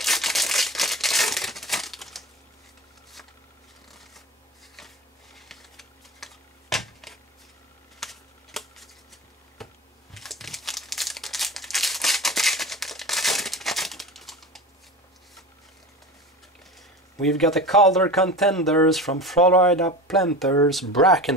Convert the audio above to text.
We've got the Calder Contenders from Florida Panthers, Bracken.